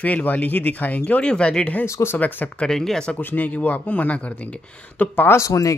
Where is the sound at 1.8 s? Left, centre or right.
Left.